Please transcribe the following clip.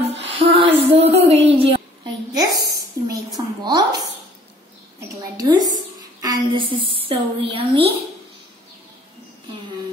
Pause the video. Like this, you make some balls, like ladoos, and this is so yummy. And